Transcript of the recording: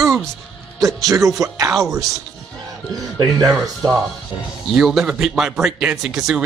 Moves that jiggle for hours. They never stop. You'll never beat my breakdancing, Kasumi.